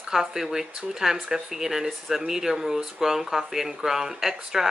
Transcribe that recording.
Coffee with 2 times caffeine, and this is a medium roast ground coffee and ground extract.